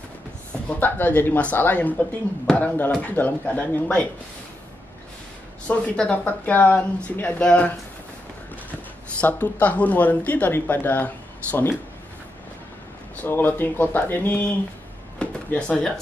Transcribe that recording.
Kotak tak jadi masalah, yang penting barang dalam tu dalam keadaan yang baik. So kita dapatkan sini ada 1 tahun warranty daripada Sony. So kalau tengok kotak dia ni biasa saja.